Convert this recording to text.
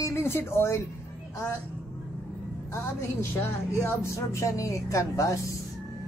Linseed oil, aanuhin siya, i-absorb siya ni canvas.